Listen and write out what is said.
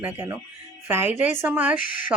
না কেন, fried rice আমার।